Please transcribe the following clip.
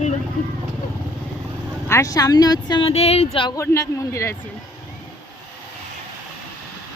আর সামনে হচ্ছে আমাদের জগন্নাথ মন্দির আছে।